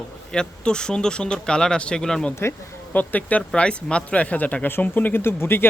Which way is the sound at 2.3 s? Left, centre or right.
Left.